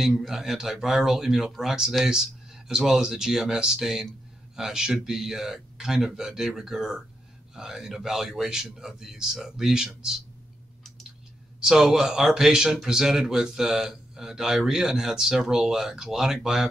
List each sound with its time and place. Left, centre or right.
0.2 s speech: centre
11.6 s speech: centre